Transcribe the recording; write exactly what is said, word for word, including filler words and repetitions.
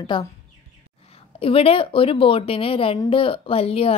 കേട്ടോ. ഇവിടെ ഒരു ബോട്ടിന് രണ്ട് വലിയ.